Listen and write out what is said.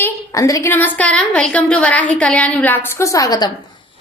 అందరికీ నమస్కారం. Welcome to Varahi Kalyani vlogs కు స్వాగతం.